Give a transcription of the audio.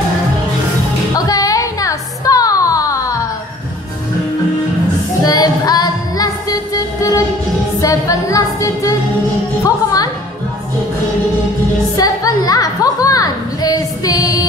Okay, now stop. Seven last, 2, 2, 2, 7 last, 2, 2, 4, come on. 7 last, 4, come on. Is the